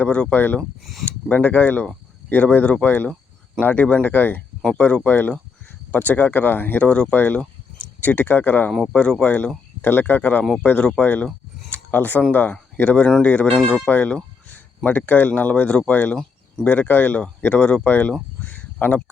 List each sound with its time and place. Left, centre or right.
0.3 s speech: left
2.8 s speech: left
4.8 s speech: left
5.0 s speech: left
6.8 s speech: left
7.1 s speech: left
8.9 s speech: left
9.2 s speech: left
13.6 s speech: centre
13.8 s speech: left
15.9 s speech: left
17.4 s speech: left
17.8 s speech: left
18.4 s a sound: left